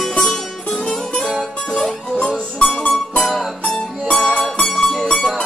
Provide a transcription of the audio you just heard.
Του κάτω κόσμου τα πουλιά και τα